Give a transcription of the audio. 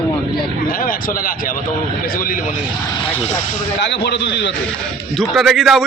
হ্যাঁ, 100 টাকা আছে, আবার তো বেশি করে নিলে মনে নেই। কাকে ফটো তুলছিস তুই? ধূপটা দেখি দাও।